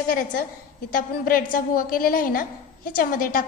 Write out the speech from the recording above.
करायचं, इथं आपण ब्रेडचा भुगा केलेला आहे ना, ह्याच्यामध्ये टाक.